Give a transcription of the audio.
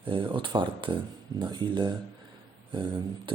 otwarte, na ile te